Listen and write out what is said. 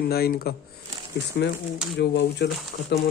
9 का। इसमें जो वाउचर ख़त्म।